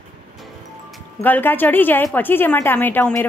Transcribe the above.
ગલકા ચડી જાય પછી જ એમાં ટામેટાં ઉમેરવા.